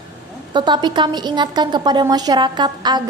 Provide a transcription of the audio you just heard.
Tetapi kami ingatkan kepada masyarakat agar